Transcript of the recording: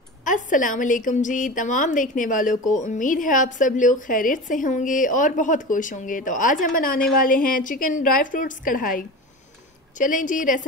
अस्सलाम वालेकुम जी, तमाम देखने वालों को उम्मीद है आप सब लोग खैरियत से होंगे और बहुत खुश होंगे। तो आज हम बनाने वाले हैं chicken dry fruits कढ़ाई। चलें जी, रेसिपी।